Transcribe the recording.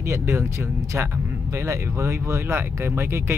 Điện đường trường trạm với lại cái mấy cái cây.